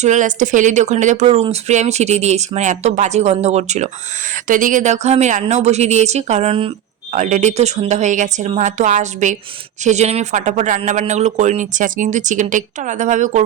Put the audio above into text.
লাস্টে ফেলে দিয়ে ওখানটাতে পুরো রুম স্প্রে আমি ছিটিয়ে দিয়েছি, মানে এত বাজে গন্ধ করছিল। তো এদিকে দেখো আমি রান্নাও বসিয়ে দিয়েছি, কারণ অলরেডি তো সন্ধ্যা হয়ে গেছে, মা তো আসবে, সেই জন্য আমি ফটাফট রান্না বান্নাগুলো করে নিচ্ছি। আজকে কিন্তু চিকেনটা একটু আলাদাভাবে করবো।